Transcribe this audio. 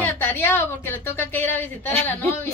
Atareado porque le toca que ir a visitar a la novia.